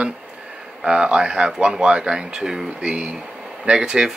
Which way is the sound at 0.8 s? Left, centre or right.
Centre.